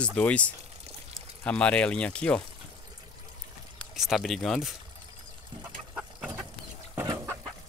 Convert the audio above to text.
Dois amarelinhos aqui, ó, que está brigando.